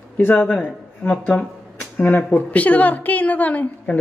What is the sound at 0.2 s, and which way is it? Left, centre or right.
A woman's voice, left.